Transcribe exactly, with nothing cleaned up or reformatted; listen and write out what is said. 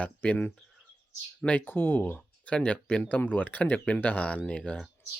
ากเป็น นายครู คันอยากเป็นตำรวจ คันอยากเป็นทหารนี่ก็